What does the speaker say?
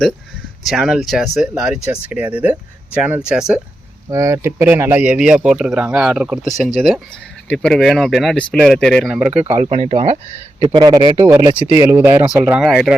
Channel chase, lorry chase கிடையாது, இது channel chase. டிப்பரே நல்லா ஹெவியாக போட்டிருக்கிறாங்க, ஆர்டர் கொடுத்து செஞ்சது. டிப்பர் வேணும் அப்படின்னா டிஸ்பிளேல தெரியிற நம்பருக்கு கால் பண்ணிட்டு வாங்க. டிப்பரோட ரேட்டு 1,70,000 சொல்கிறாங்க. ஹைட்ரா.